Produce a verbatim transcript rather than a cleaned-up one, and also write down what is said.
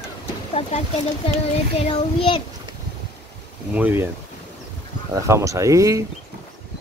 Papá, que no quiero de bien. Muy bien. La dejamos ahí.